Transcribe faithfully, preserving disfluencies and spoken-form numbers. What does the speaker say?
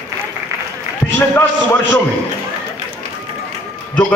पिछले दस वर्षों में जो।